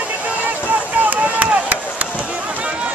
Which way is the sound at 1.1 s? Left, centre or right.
Right.